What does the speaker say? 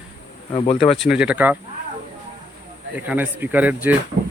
বলতে পারছি না যেটা কার। এখানে স্পিকারের যে